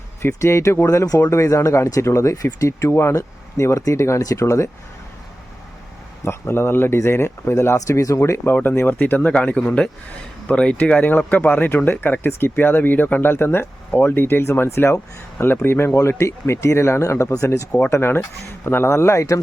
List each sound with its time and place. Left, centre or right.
0.2 s speech: left
1.0 s speech: left
1.3 s speech: left
6.2 s speech: left
8.4 s a man's voice: left